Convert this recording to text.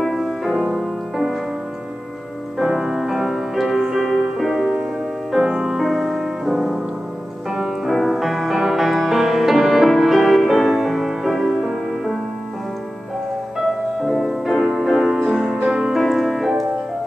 (no speech)